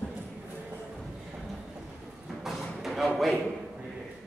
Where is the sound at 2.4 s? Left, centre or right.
Centre.